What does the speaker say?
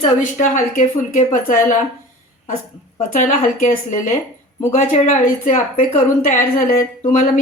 चविष्ट, हलके फुलके, पचायला हलके असलेले मुगाच्या डाळीचे आप्पे करून तयार झाले. तुम्हाला मी.